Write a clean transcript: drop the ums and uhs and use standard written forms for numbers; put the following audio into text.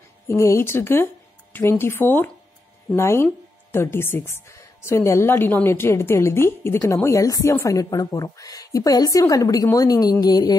இங்கே 8 இருக்கு, 24, 9, 36. ஸோ இந்த எல்லா டினாமினேட்டரும் எடுத்து எழுதி இதுக்கு நம்ம LCM find out பண்ண போகிறோம். இப்போ எல்சிஎம் கண்டுபிடிக்கும் போது நீங்கள் இங்கே